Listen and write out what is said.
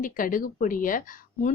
கடுகு பொடியை 3